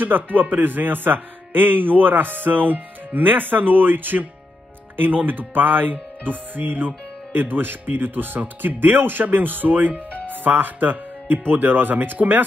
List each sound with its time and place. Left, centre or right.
0.0 s speech: right